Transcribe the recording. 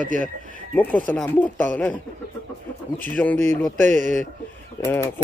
Tias muab khos xas nas muag tawm na. Kuv tsis zoo li luag tej.